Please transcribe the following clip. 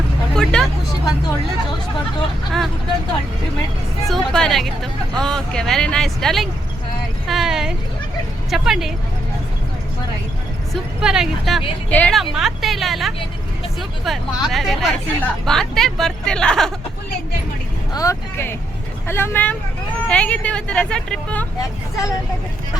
Food? ಖುಷಿ ಬಂತು, ಒಳ್ಳೆ ಜೋಶ್ ಬಂತು. ಫುಡ್ ಅಂತೂ ಅಲ್ಟಿಮೇಟ್. ಸೂಪರ್ ಆಗಿತ್ತು. Okay, very nice darling. Hi, చెప్పండి. ಸೂಪರ್ ಆಗಿತ್ತಾ? ಹೇಳೋ ಮಾತೇ ಇಲ್ಲ ಅಲ್ಲ? ಸೂಪರ್. ಮಾತೇ ಬರ್ತಿಲ್ಲ. ಮಾತೇ ಬರ್ತಿಲ್ಲ. ಫುಲ್ ಎಂಜಾಯ್ ಮಾಡಿದ್ವಿ. Okay, hello ma'am, ಹೇಗಿತ್ತು ಇವತ್ತು ರೆಸಾರ್ಟ್ ಟ್ರಿಪ್ಪು?